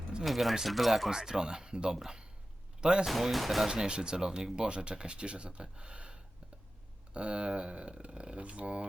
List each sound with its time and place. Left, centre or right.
0.3 s speech: centre
1.1 s speech: centre
3.1 s speech: centre
3.7 s speech: right